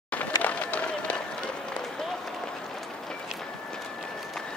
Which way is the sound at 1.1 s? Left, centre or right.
Centre.